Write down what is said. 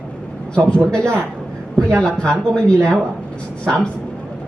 สอบสวนก็ยาก พยานหลักฐานก็ไม่มีแล้วสาม